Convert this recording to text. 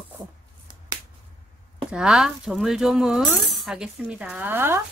자, 조물조물 하겠습니다.